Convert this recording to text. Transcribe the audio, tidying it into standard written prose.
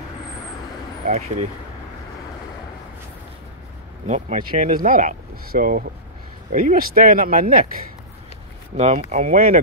Actually, nope, my chain is not out. So you were staring at my neck. No, I'm wearing a